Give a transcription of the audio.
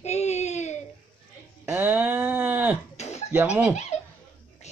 Ah, jamu.